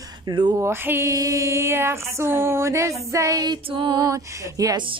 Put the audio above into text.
لوحي يا غصون الزيتون. يا.